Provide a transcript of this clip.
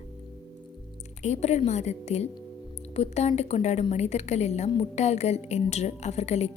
April மாதத்தில் புத்தாண்டு கொண்டாடும் மனிதர்கள் எல்லாம் முட்டாள்கள் என்று அவர்களை.